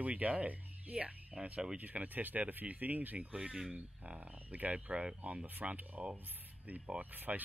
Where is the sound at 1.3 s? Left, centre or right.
Centre.